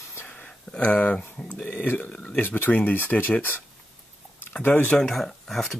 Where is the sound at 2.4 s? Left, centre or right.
Left.